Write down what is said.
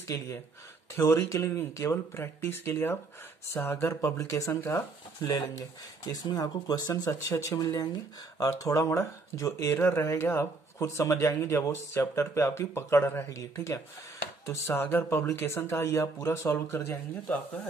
के लिए, थ्योरी के लिए नहीं, केवल प्रैक्टिस के लिए आप सागर पब्लिकेशन का ले लेंगे। इसमें आपको क्वेश्चंस अच्छे अच्छे मिल जाएंगे और थोड़ा मोड़ा जो एरर रहेगा आप खुद समझ जाएंगे जब उस चैप्टर पे आपकी पकड़ रहेगी, ठीक है। तो सागर पब्लिकेशन का ये आप पूरा सॉल्व कर जाएंगे तो आपका।